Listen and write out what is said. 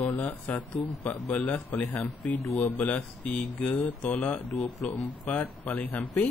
Tolak 1, 14, paling hampir 12, 3 tolak 24, paling hampir.